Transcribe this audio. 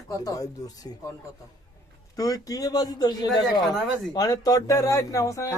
কত? ভাই ধরছি। কোন কত? তুই কি বাজি তোর সেটা বাজি, খানা বাজি? মানে তোরটা রাইট না হোসেন।